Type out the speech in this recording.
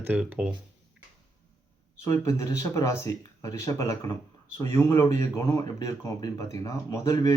போவோம். ஸோ இப்போ இந்த ரிஷப ராசி, ரிஷப லக்னம், ஸோ இவங்களுடைய குணம் எப்படி இருக்கும் அப்படின்னு பார்த்தீங்கன்னா, முதல்.